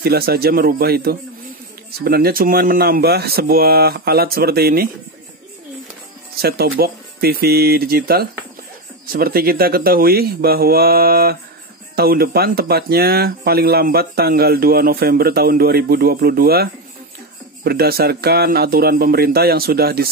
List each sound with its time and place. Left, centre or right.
0.0 s speech: right
6.4 s speech: right